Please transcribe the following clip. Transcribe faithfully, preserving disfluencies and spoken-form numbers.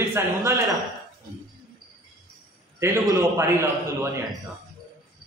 అని ఉందా లేదా? తెలుగులో పరిలబ్ధులు అని అంటాం.